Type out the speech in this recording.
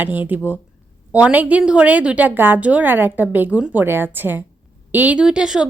বানিয়ে দিব। অনেক দিন ধরে দুইটা গাজর আর একটা বেগুন পড়ে আছে। এই দুইটা সবজি।